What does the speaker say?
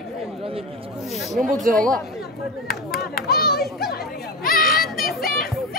Não vou dizer olá.